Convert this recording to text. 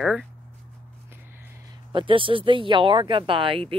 But this is the Yarga baby.